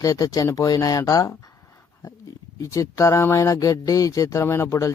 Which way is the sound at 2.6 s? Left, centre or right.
Left.